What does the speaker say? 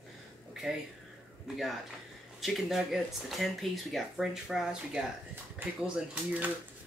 Okay, we got chicken nuggets, the 10-piece, we got french fries, we got pickles in here.